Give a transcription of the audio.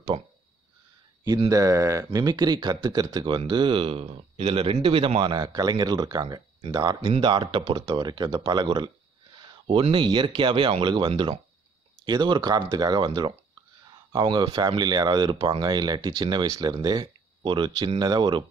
இந்த மிமிக்ரி கற்றுக்கிறதுக்கு வந்து இதில் ரெண்டு விதமான கலைஞர்கள் இருக்காங்க. இந்த ஆர்ட்டை பொறுத்த வரைக்கும் இந்த பலகுரல் ஒன்று இயற்கையாகவே அவங்களுக்கு வந்துடும், ஏதோ ஒரு காரணத்துக்காக வந்துடும். அவங்க ஃபேமிலியில் யாராவது இருப்பாங்க, இல்லாட்டி சின்ன வயசுலேருந்தே ஒரு சின்னதாக ஒரு.